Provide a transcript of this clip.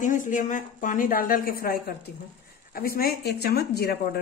इसलिए मैं पानी डाल डाल के फ्राई करती हूँ। अब इसमें 1 चम्मच जीरा पाउडर।